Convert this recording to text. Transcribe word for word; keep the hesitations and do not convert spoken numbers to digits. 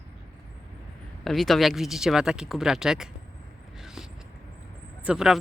Witow, jak widzicie, ma taki kubraczek. Co prawda.